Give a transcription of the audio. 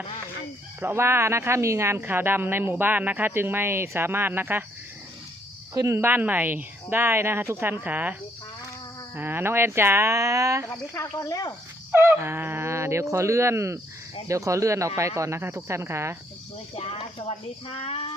เพราะว่านะคะมีงานขาวดำในหมู่บ้านนะคะ จึงไม่สามารถนะคะ ขึ้นบ้านใหม่ได้นะคะ ทุกท่านค่ะ น้องแอนจ๋า สวัสดีค่ะก่อนเร็ว เดี๋ยวขอเลื่อนออกไปก่อนนะคะ ทุกท่านค่ะ สวยจ้าสวัสดีค่ะ